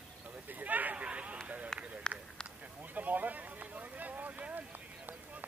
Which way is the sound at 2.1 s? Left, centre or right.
Centre.